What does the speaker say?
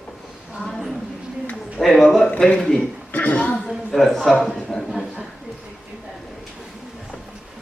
Eyvallah, ben gideyim. Evet, sağ olun.